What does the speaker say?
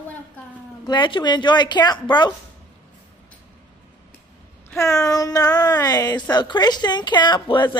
Welcome. Glad you enjoyed camp, bro. How nice. So Christian camp was